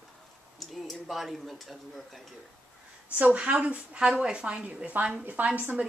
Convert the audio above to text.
The embodiment of the work I do. So how do I find you? If I'm somebody